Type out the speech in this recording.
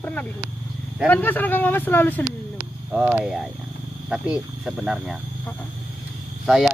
Pernah bingung. Dan kan seorang Kang Mamat selalu slow. Oh iya. Tapi sebenarnya saya